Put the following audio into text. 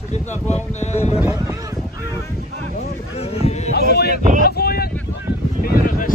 Dit nou gewoon. Hou voor je, hou voor je.